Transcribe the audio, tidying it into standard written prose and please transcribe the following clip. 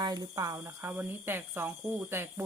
หรือเปล่านะคะ วันนี้แตก2คู่แตกบ